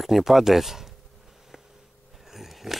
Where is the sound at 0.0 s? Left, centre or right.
Centre.